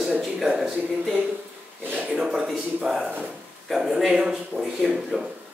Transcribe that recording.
Chica de la CGT, en la que no participa Camioneros, por ejemplo.